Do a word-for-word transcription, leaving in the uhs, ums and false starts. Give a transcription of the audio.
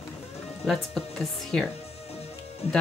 Let's put this here.